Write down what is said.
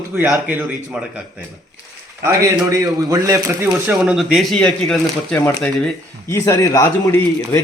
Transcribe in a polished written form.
ಯಾರ ಕೈಲೂ ರೀಚ್ ಮಾಡೋಕ್ಕಾಗ್ತಾ ಇಲ್ಲ. ಹಾಗೆ ನೋಡಿ, ಒಳ್ಳೆ ಪ್ರತಿ ವರ್ಷ ಒಂದೊಂದು ದೇಶೀಯ ಅಕ್ಕಿಗಳನ್ನು ಪರಿಚಯ ಮಾಡ್ತಾ ಇದ್ದೀವಿ. ಈ ಸಾರಿ ರಾಜಮುಡಿ ರೆಡ್.